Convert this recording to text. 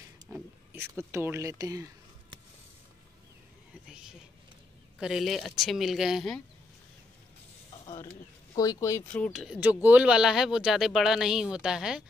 अब इसको तोड़ लेते हैं। देखिए करेले अच्छे मिल गए हैं। और कोई कोई फ्रूट जो गोल वाला है वो ज़्यादा बड़ा नहीं होता है।